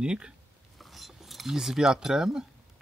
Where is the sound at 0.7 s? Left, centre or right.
Centre.